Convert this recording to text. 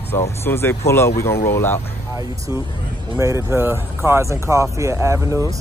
So as soon as they pull up, we're gonna roll out. All right, YouTube, we made it to Cars and Coffee at Avenues.